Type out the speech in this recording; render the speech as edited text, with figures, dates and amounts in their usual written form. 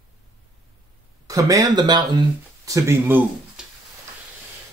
Command the mountain to be moved.